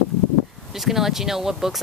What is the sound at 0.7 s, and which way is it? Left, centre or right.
Speech, centre.